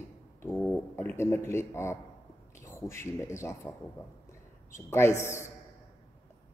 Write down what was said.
तो अल्टीमेटली आपकी खुशी में इजाफा होगा। So guys.